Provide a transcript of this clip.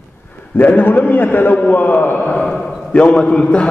لأنه لم يتلوى يوم تنتهك.